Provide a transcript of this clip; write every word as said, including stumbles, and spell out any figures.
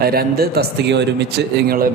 രണ്ട് തസ്തിക ഒരുമിച്ച് നിങ്ങൾ.